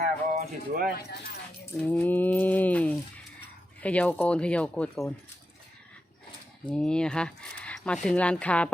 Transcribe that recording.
ก่อนสวย นี่ เขย่าโกนเขย่าโกดโกน นี่นะคะ มาถึงร้านค้า